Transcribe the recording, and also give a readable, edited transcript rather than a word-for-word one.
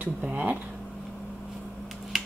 Too bad.